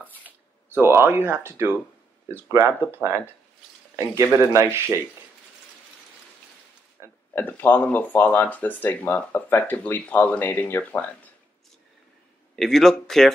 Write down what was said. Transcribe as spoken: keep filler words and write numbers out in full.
So all you have to do is grab the plant and give it a nice shake, and the pollen will fall onto the stigma, effectively pollinating your plant. If you look carefully,